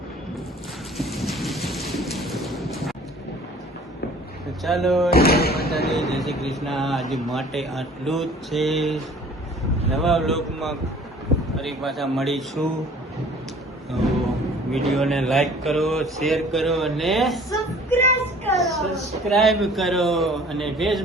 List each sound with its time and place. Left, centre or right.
0.9 s thunder: centre
4.6 s a man's voice: centre
5.1 s a sound: left
5.9 s a man's voice: centre
10.0 s a man's voice: centre
14.7 s a man's voice: centre
17.5 s a sound: centre
18.2 s a man's voice: centre